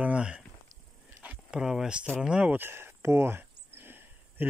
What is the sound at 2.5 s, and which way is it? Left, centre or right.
Speech, right.